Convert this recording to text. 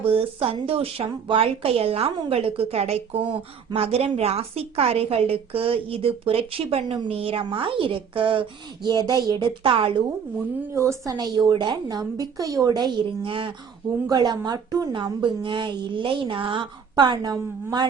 சந்தோஷம், வாழ்க்கையெல்லாம் உங்களுக்கு கிடைக்கும். மகரம் ராசிக்காரர்களுக்கு இது புரட்சி பண்ணும் நேரமா இருக்கு. எதை எடுத்தாலும் முன் யோசனையோட நம்பிக்கையோட இருங்க. உங்களை மட்டும் நம்புங்க. இல்லைனா பணம்,